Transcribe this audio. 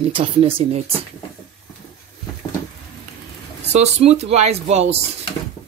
Any toughness in it. So smooth rice balls.